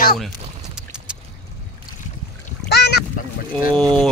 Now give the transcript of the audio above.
នេះអូ។